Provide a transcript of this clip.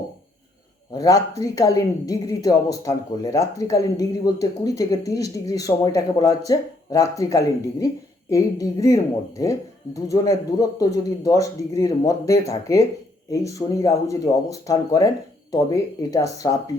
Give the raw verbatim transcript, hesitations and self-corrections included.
রাত্রিকালীন ডিগ্রিতে অবস্থান করলে, রাত্রিকালীন ডিগ্রি বলতে কুড়ি থেকে তিরিশ ডিগ্রির সময়টাকে বলা হচ্ছে রাত্রিকালীন ডিগ্রি। এই ডিগ্রির মধ্যে দুজনের দূরত্ব যদি দশ ডিগ্রির মধ্যে থাকে, এই শনি রাহু যদি অবস্থান করেন, তবে এটা শ্রাপিত।